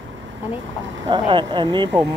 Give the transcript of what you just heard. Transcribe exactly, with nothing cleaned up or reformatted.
อันนี้ของ อ่ะอ่ะอันนี้ผม